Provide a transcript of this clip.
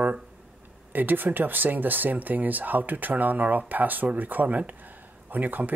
A different way of saying the same thing is how to turn on or off password requirement when your computer.